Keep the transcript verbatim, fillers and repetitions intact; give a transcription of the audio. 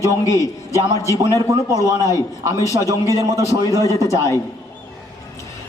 জঙ্গি যে আমার জীবনের কোনো পরোয়া নাই, আমি জঙ্গিদের মতো শহীদ হয়ে যেতে চাই।